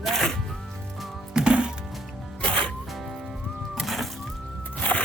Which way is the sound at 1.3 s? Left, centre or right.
Centre.